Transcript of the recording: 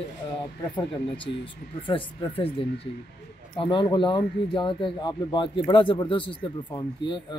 Prefer करना चाहिए, उसको प्रेफरेंस देनी चाहिए। कामरान ग़ुलाम की जहाँ तक आपने बात की, बड़ा ज़बरदस्त उसने परफॉर्म किया।